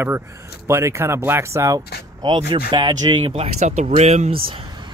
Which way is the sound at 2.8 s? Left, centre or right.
Right.